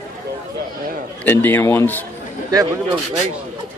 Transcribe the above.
Yeah. Indian ones. Yeah, look at those vases.